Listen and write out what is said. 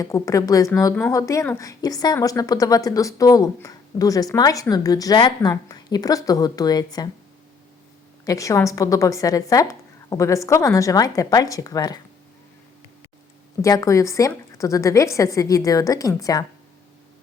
Приблизно 1 годину, і все можна подавати до столу. Дуже смачно, бюджетно і просто готується. Якщо вам сподобався рецепт, обов'язково нажимайте пальчик вверх. Дякую всім, хто додивився це відео до кінця.